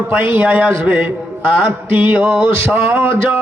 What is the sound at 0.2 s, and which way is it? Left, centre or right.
Speech, right.